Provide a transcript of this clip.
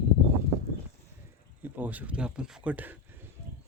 हे पाहू शकतो आपण फुकट.